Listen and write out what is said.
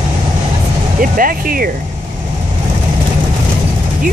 Get back here. You